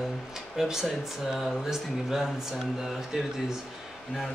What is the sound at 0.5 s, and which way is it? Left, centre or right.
Speech, centre.